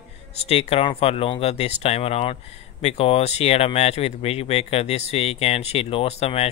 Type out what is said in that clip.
Stick around for longer this time around, because she had a match with Britt Baker this week and she lost the match.